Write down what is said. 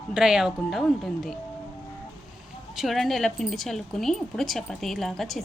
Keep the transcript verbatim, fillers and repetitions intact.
Dry అవ్వకుండా ఉంటుంది. చూడండి, ఇలా పిండి చల్లుకుని ఇప్పుడు చపాతీ లాగా.